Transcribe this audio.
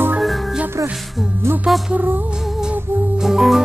Я прошу, ну попробуй.